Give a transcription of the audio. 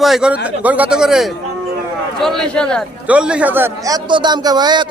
ভাই গরু কত করে? 40,000। 40,000। এত দাম কে ভাই? এত?